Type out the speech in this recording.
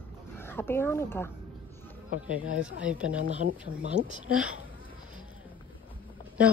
Happy Hanukkah. Okay guys, I've been on the hunt for months now. No.